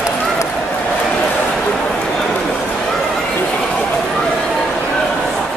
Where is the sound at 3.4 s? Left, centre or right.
Centre.